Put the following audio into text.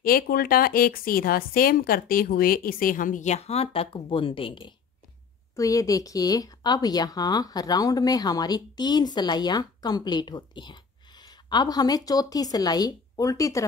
एक उल्टा एक सीधा सेम करते हुए इसे हम यहाँ तक बुन देंगे। तो ये देखिए अब यहाँ राउंड में हमारी 3 सिलाइयाँ कंप्लीट होती हैं। अब हमें चौथी सिलाई उल्टी तरफ।